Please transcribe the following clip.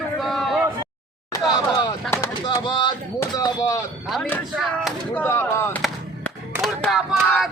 मुर्दाबाद, मुर्दाबाद, मुर्दाबाद, अमित शाह मुर्दाबाद. मुर्दाबाद.